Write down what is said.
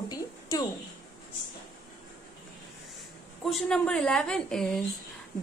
42. Question number 11 is,